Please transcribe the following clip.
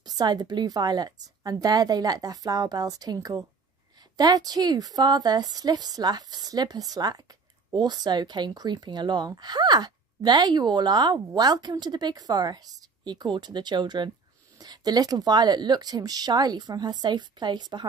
Beside the blue violet, and there they let their flower bells tinkle. There too Father Sliff Slaff Slipperslack also came creeping along. "Ha! There you all are! Welcome to the big forest," he called to the children. The little violet looked at him shyly from her safe place behind.